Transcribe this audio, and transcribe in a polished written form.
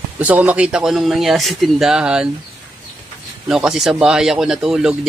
Gusto ko makita ko anong nangyari sa tindahan. No, kasi sa bahay ako natulog.